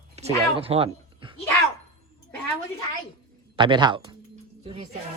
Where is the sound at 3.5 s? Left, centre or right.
Centre.